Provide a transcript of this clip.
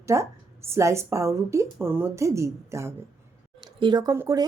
একটা স্লাইস পাউরুটি ওর মধ্যে দিয়ে দিতে হবে। এরকম করে।